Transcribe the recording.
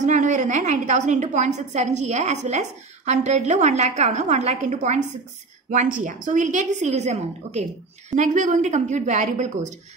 ആണ് വരുന്നത്. 90,000 into 0.67 ചെയ്യുക, as well as 100-ൽ 1 lakh ആണ്, 1 lakh into 0.61 ചെയ്യുക. So we'll get the sales amount. Okay, next we are going to compute variable cost.